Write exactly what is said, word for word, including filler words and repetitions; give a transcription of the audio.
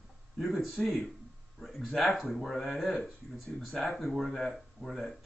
You could see exactly where that is. You can see exactly where that where that.